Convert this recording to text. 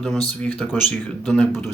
Своїх також їх до них буду.